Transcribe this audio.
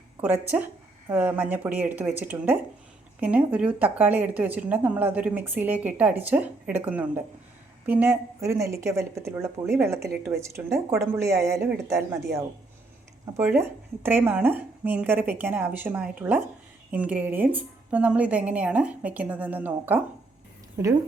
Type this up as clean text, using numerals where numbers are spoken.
കുറച്ച് മഞ്ഞൾപ്പൊടി എടുത്ത് വെച്ചിട്ടുണ്ട്. പിന്നെ ഒരു തക്കാളി എടുത്ത് വെച്ചിട്ടുണ്ട്. നമ്മളതൊരു മിക്സിയിലേക്കിട്ട് അടിച്ച് എടുക്കുന്നുണ്ട്. പിന്നെ ഒരു നെല്ലിക്ക വലിപ്പത്തിലുള്ള പുളി വെള്ളത്തിലിട്ട് വെച്ചിട്ടുണ്ട്. കുടംപുളി ആയാലും എടുത്താൽ മതിയാവും. അപ്പോൾ ഇത്രയുമാണ് മീൻ കറി വയ്ക്കാൻ ആവശ്യമായിട്ടുള്ള ഇൻഗ്രീഡിയൻസ്. അപ്പോൾ നമ്മളിതെങ്ങനെയാണ് വെക്കുന്നതെന്ന് നോക്കാം. ഒരു